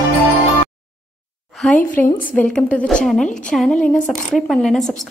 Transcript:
Hi friends, welcome to the channel. Channel இன்னும் subscribe பண்ணலைன்னா subscribe.